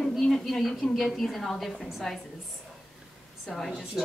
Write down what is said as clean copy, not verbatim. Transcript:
You can get these in all different sizes. So I just